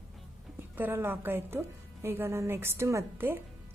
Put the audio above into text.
ಈ ಥರ ಲಾಕ್ ಆಯಿತು. ಈಗ ನಾನು ನೆಕ್ಸ್ಟ್ ಮತ್ತೆ.